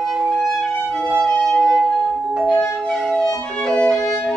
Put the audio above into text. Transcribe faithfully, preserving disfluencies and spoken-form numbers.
(no speech)